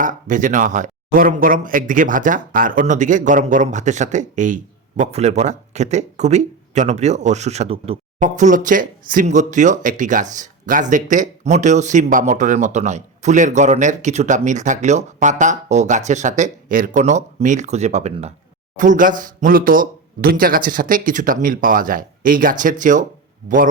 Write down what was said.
ভেজে নেওয়া হয়। গরম গরম একদিকে ভাজা আর অন্যদিকে গরম গরম ভাতের সাথে এই বকফুলের বড়া খেতে খুবই জনপ্রিয় ও সুস্বাদু। বকফুল হচ্ছে সিমগোত্রীয় একটি গাছ। গাছ দেখতে মোটেও সিম বা মটরের মতো নয়। ফুলের গড়নের কিছুটা মিল থাকলেও পাতা ও গাছের সাথে এর কোনো মিল খুঁজে পাবেন না। ফুল গাছ মূলত ধইঞ্চা গাছের সাথে কিছুটা মিল পাওয়া যায়। এই গাছের চেয়েও বড়।